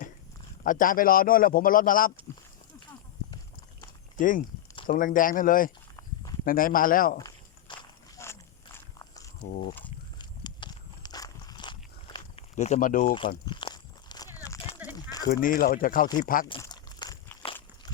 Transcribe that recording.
อาจารย์ไปรอโน่นแล้วผมมารถมารับ จริงตรงแดงๆนั่นเลย ไหนๆมาแล้ว โอ้ เดี๋ยวจะมาดูก่อน คืนนี้เราจะเข้าที่พัก